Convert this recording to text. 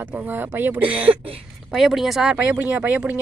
பார்த்துக்கோங்க. பைய பிடிங்க, பைய பிடிங்க சார், பைய பிடிங்க, பைய பிடிங்க.